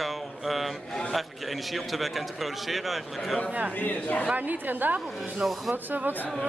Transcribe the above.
Eigenlijk je energie op te wekken en te produceren eigenlijk. Ja, maar niet rendabel dus nog. Wat